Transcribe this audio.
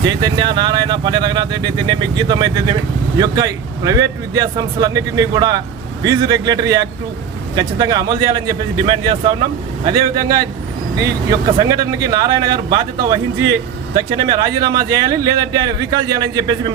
చైతన్య, నారాయణ, పల్లె రఘునాథ్ రెడ్డి అయితేనేమి, గీతం అయితేనేమి, ఈ యొక్క ప్రైవేట్ విద్యా సంస్థలన్నింటినీ కూడా fee regulatory act ఖచ్చితంగా అమలు చేయాలని చెప్పేసి డిమాండ్ చేస్తూ ఉన్నాం. అదేవిధంగా ఈ యొక్క సంఘటనకి నారాయణ గారు బాధ్యత వహించి తక్షణమే రాజీనామా చేయాలి, లేదంటే ఆయన రీకాల్ చేయాలని చెప్పేసి మేము.